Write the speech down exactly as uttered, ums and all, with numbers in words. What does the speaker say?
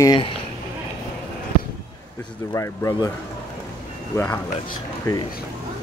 This is the right brother. We'll holla at you. Peace.